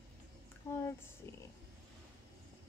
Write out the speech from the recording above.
Let's see.